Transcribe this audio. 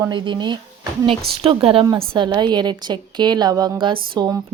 ಕೊಂಡಿದ್ದೀನಿ. Next garam masala, 2 ಚಕ್ಕೆ, ಲವಂಗ, ಸೋಂಪು.